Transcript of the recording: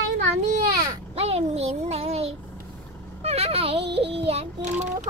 เหรอเนี่ย ไม่เหม็นเลย อยากกินมือ